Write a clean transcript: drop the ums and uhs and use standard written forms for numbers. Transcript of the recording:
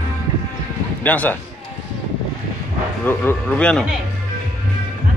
Dansa. Rubiano.